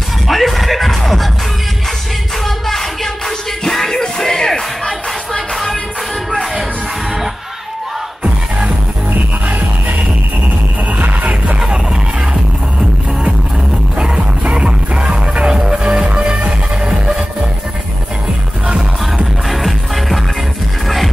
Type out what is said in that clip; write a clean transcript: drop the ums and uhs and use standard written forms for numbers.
Are you ready now? I threw your dish into a bag and pushed it Can you sing it? I crashed my car into the bridge.